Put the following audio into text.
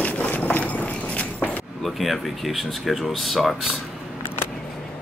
Looking at vacation schedules sucks.